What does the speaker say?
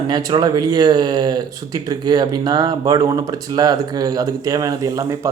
நேச்சுரலாக வெளியே சுற்றிட்டுருக்கு அப்படின்னா பேர்டு ஒன்றும் பிரச்சனை இல்லை. அதுக்கு தேவையானது எல்லாமே.